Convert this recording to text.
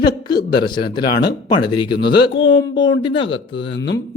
കിഴക്ക് ദർശനത്തിലാണ് പണിതിരിക്കുന്നത്. കോമ്പൗണ്ടിനകത്ത് നിന്നും